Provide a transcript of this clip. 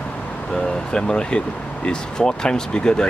The femoral head is 4 times bigger than